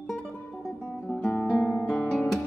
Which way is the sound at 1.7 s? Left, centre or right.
Left.